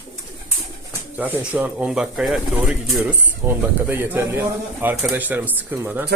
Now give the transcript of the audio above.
Zaten şu an 10 dakikaya doğru gidiyoruz. 10 dakikada yeterli. Arkadaşlarımız sıkılmadan.